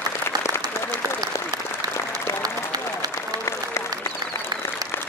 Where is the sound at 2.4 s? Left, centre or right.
Right.